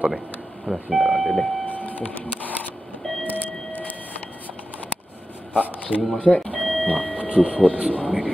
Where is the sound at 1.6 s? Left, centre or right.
Left.